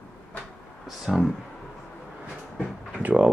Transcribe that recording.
Some draw.